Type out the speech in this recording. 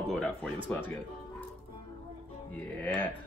Blow it out for you. Let's blow it out together. Yeah.